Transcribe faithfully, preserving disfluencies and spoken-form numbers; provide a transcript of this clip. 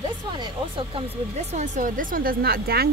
This one, it also comes with this one, so this one does not dangle.